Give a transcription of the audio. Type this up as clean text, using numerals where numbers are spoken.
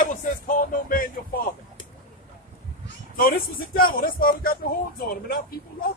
Bible says, call no man your father. So this was the devil. That's why we got the horns on him, and our people love